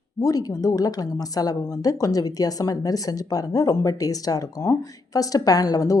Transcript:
பூரிக்கு வந்து உருளைக்கிழங்கு மசாலாவை வந்து கொஞ்சம் வித்தியாசமாக இது மாதிரி செஞ்சு பாருங்கள், ரொம்ப டேஸ்ட்டாக இருக்கும். ஃபஸ்ட்டு பேனில் வந்து.